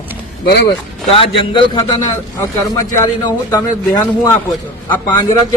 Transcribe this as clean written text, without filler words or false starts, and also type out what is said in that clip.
બરાબર. તો આ જંગલ ખાતાના કર્મચારીનો હું તમે ધ્યાન હું આપો છો? આ પાંજરા.